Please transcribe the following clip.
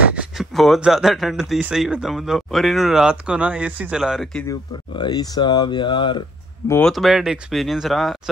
बहुत ज्यादा ठंड थी, सही बताऊं तो। और इन्होंने रात को ना एसी चला रखी थी ऊपर। भाई साहब यार बहुत बैड एक्सपीरियंस रहा।